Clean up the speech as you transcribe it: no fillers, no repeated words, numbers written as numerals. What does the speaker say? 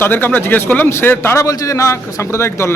তাদেরকে আমরা জিজ্ঞেস করলাম, তারা বলছে যে না, সাম্প্রদায়িক দল।